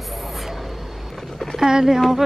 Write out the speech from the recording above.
Allez, on